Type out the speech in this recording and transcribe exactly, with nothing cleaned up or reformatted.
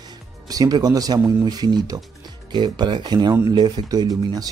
Siempre y cuando sea muy muy finito, que para generar un leve efecto de iluminación.